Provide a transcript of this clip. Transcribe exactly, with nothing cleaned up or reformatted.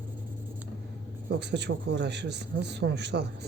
Yoksa çok uğraşırsınız. Sonuçta alamazsınız.